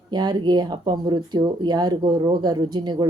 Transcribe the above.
ಯಾರಿಗೆ ಅಪಮೃತ್ಯು, ಯಾರಿಗೋ ರೋಗ ರುಜಿನಗಳು.